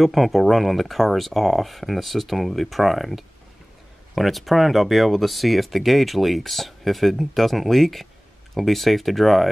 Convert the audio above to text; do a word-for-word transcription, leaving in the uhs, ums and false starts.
Fuel pump will run when the car is off and the system will be primed. When it's primed, I'll be able to see if the gauge leaks. If it doesn't leak, it'll be safe to drive.